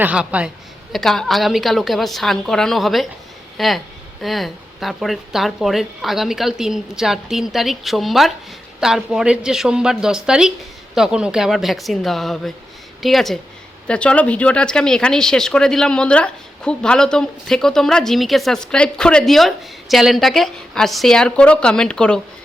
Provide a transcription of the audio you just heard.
হাঁপায়। আগামীকাল ওকে আবার স্নান করানো হবে। হ্যাঁ হ্যাঁ, তারপরে আগামীকাল 3 তারিখ সোমবার, তারপরের যে সোমবার 10 তারিখ, তখন ওকে আবার ভ্যাকসিন দেওয়া হবে। ঠিক আছে, তা চলো ভিডিওটা আজকে আমি এখানেই শেষ করে দিলাম বন্ধুরা। খুব ভালো তো থেকো তোমরা, জিমিকে সাবস্ক্রাইব করে দিও চ্যানেলটাকে, আর শেয়ার করো, কমেন্ট করো।